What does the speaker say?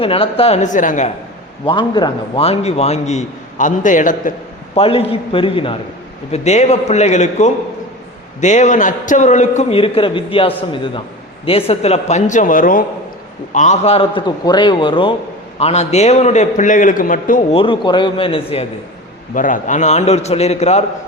நிலத்தா என்ன செய்றாங்க? வாங்குறாங்க. வாங்கி வாங்கி அந்த இடத்தை பலுகி பெருகினார்கள். இப்போ தேவ பிள்ளைகளுக்கும் தேவன் அற்றவர்களுக்கும் இருக்கிற வித்தியாசம் இதுதான். தேசத்தில் பஞ்சம் வரும், ஆகாரத்துக்கு குறைவு வரும். ஆனால் தேவனுடைய பிள்ளைகளுக்கு மட்டும் ஒரு குறைவுமே என்ன செய்யாது, வராது. ஆனால் ஆண்டவர் சொல்லியிருக்கிறார்,